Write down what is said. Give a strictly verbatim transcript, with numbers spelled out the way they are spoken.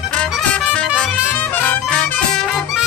(no speech)